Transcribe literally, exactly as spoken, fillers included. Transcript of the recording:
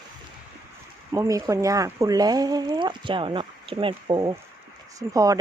บ่มีคนยากพุ่นแล้วเจ้าเนาะจะแม่นโป สมพอ.